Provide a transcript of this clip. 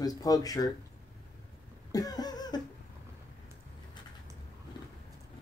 His pug shirt.